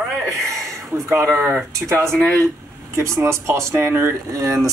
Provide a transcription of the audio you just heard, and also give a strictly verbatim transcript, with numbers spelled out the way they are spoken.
All right, we've got our two thousand eight Gibson Les Paul Standard in the